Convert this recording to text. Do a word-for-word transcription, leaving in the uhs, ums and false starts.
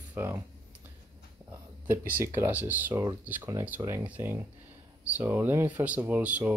um, uh, the P C crashes or disconnects or anything. So let me first of all show.